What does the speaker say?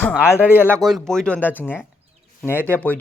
Already எல்லா கோயிலுக்கு போயிட்டு வந்தாச்சுங்க. நேற்றே போயிட்டு.